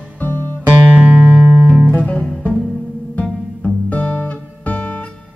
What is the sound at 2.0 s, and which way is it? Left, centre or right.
Music, left.